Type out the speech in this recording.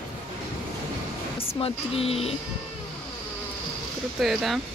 Смотри. Крутые, да?